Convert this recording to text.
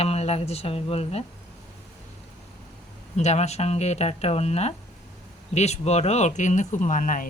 কেমন লাগছে সবাই বলবে। জামার সঙ্গে এটা একটা ওড়না, বেশ বড়, ওকে কিন্তু খুব মানায়।